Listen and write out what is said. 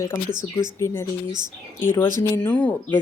Welcome to Suggu's Greeneries. ఈరోజు నేను